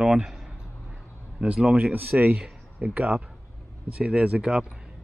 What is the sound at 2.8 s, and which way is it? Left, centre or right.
Speech, right.